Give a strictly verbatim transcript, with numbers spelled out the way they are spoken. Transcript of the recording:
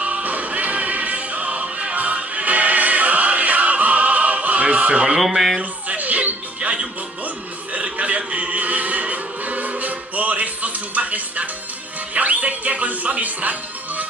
Ese volumen. Yo sé bien que hay un bombón cerca de aquí. Por eso su majestad le obsequia con su amistad.